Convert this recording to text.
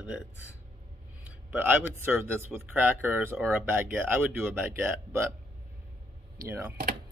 But I would serve this with crackers or a baguette. I would do a baguette, but you know.